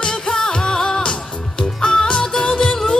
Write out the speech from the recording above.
Call our golden.